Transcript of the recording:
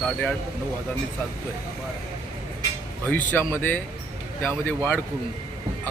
8,500-9 हजारांनी चालतो आहे. भविष्यामध्ये त्यामध्ये वाढ करून.